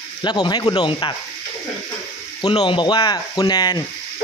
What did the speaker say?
แล้วผมให้คุณโหน่งตัก คุณโหน่งบอกว่าคุณแนน